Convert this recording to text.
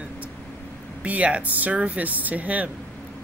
Be at service to him.